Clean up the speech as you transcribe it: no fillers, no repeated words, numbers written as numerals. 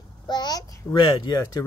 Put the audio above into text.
Red? Red, yes. The